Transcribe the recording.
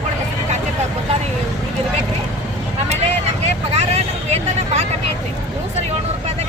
ಹೆಸರು ಖಾತೆ ಬದಲಾವಣೆ ಈಗ ಇರ್ಬೇಕ್ರಿ. ಆಮೇಲೆ ನಮಗೆ ಪಗಾರ, ನಮ್ಗೆ ವೇತನ ಭಾಳ ಕಮ್ಮಿ ಐತ್ರಿ. 3700 ರೂಪಾಯಿದಾಗ.